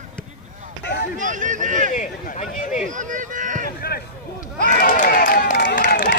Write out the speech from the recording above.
Θα γίνει, θα γίνει.